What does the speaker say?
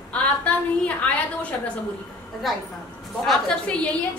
आता नहीं आया तो वो शर्रा सबूरी का। राइट मैम, आप सबसे यही है।